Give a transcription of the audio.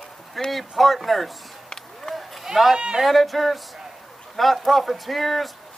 Be partners, not managers, not profiteers.